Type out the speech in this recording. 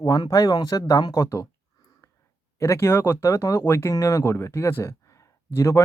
15 অংশের দাম কত? এটা কীভাবে করতে হবে? তোমাদের ঐকিক নিয়মে করবে, ঠিক আছে? 0.